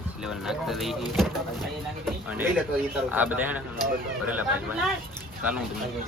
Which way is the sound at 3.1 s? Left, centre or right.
Centre.